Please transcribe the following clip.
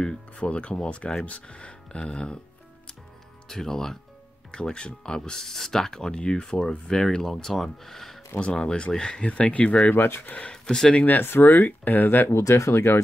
For the Commonwealth Games $2 collection. I was stuck on you for a very long time, wasn't I, Leslie? Thank you very much for sending that through. That will definitely go.